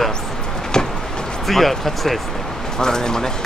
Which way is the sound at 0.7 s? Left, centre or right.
Left.